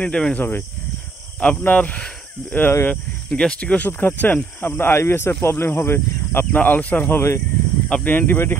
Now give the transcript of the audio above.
Damage হবে। আপনার gastric ওষুধ খাচ্ছেন, আপনার আইবিএসের প্রবলেম হবে, আপনার আলসার হবে। আপনি অ্যান্টিবায়োটিক।